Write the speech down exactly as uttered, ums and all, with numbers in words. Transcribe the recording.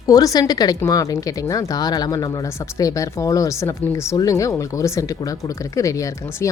ஒரு சென்ட் கிடைக்குமா அப்படின்னு கேட்டிங்கன்னா தாராளமாக நம்மளோட சப்ஸ்கிரைபர், ஃபாலோவர்ஸ் அப்படின்னு நீங்கள் சொல்லுங்கள், உங்களுக்கு ஒரு சென்ட் கூட கொடுக்குறதுக்கு ரெடியாக இருக்காங்க. ஸ்ரீ.